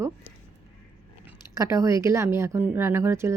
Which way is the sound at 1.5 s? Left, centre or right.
Centre.